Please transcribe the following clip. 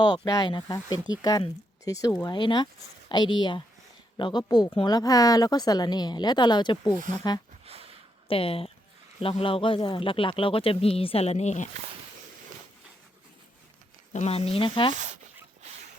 อกได้นะคะ เป็นที่กั้นสวยๆนะ ไอเดีย เราก็ปลูกโหระพาแล้วก็สะระแหน่ แล้วแต่เราจะปลูกนะคะ แต่ เราก็จะหลักๆ เราก็จะมีสะระแหน่ ประมาณนี้นะคะ